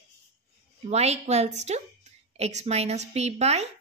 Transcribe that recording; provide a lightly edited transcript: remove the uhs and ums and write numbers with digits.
Y equals to x minus p by